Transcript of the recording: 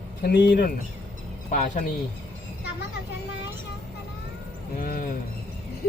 ชะนีนั่นน่ะป่าชะนี กลับมากับฉันไหมฉันก็ได้ อืม